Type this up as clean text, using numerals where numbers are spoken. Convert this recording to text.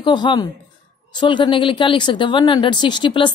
को हम सोल्व करने के लिए क्या लिख सकते हैं, 160 प्लस।